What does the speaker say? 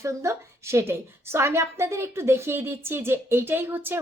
পছন্দ সেটাই। সো আমি আপনাদের একটু দেখিয়ে দিচ্ছি যে এইটাই হচ্ছে।